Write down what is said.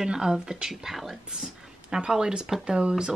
Of the two palettes. And I'll probably just put those